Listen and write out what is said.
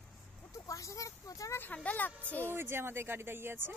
কত কুয়াশা, প্রচন্ড ঠান্ডা লাগছে। ওই যে আমাদের গাড়ি দাঁড়িয়ে আছে।